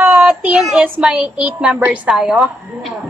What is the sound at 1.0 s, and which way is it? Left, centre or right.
A woman's voice, centre.